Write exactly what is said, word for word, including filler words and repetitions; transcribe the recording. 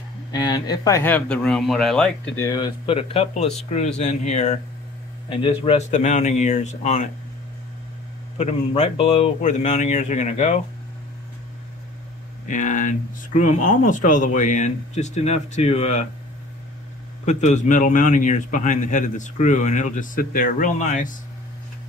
And if I have the room, what I like to do is put a couple of screws in here and just rest the mounting ears on it. Put them right below where the mounting ears are gonna go and screw them almost all the way in, just enough to uh, put those metal mounting ears behind the head of the screw, and it'll just sit there real nice.